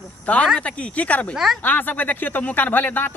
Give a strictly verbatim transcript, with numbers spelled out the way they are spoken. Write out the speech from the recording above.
तब ने तऽ की की करबै? अहाँ सबके देखियौ तऽ मुकान भले दांत।